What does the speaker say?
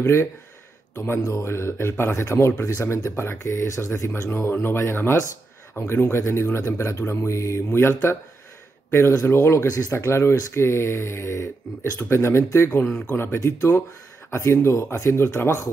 Tomando el paracetamol precisamente para que esas décimas no vayan a más, aunque nunca he tenido una temperatura muy, muy alta. Pero desde luego lo que sí está claro es que estupendamente, con apetito, haciendo el trabajo.